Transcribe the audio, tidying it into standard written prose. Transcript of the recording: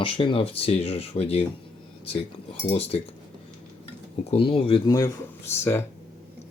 Машина в цій же ж воді цей хвостик окунув, відмив все.